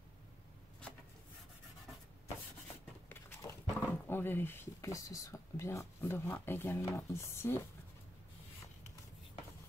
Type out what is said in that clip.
Donc, on vérifie que ce soit bien droit également ici.